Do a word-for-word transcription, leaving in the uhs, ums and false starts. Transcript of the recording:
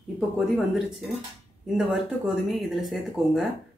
இப்போ கொதி வந்துருச்சு. இந்த வறுத்த கோதுமையை இதில் சேர்த்துக்கோங்க.